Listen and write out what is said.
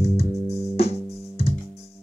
(no speech)